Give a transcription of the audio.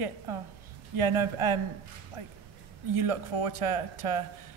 Yeah. Oh, yeah. No. Like you look forward to.